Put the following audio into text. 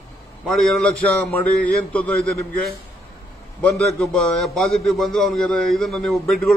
ಮಾಡಿ, 2 ಲಕ್ಷ ಮಾಡಿ. ಏನ್ ತೊಂದರೆ ಇದೆ ನಿಮ್ಗೆ? ಬಂದ್ರೆ ಪಾಸಿಟಿವ್ ಬಂದ್ರೆ ಅವನಿಗೆ ಇದನ್ನ ನೀವು ಬೆಡ್ಗಳು.